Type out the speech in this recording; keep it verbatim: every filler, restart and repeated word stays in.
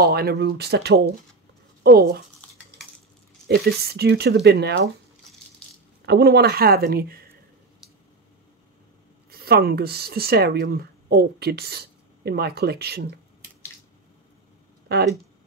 Any roots at all, or if it's due to the bin now. I wouldn't want to have any fungus, fusarium orchids in my collection. Uh,